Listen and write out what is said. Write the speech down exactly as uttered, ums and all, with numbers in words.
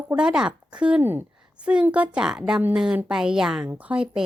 ระดับขึ้น ซึ่งก็จะดำเนินไปอย่างค่อยเป็น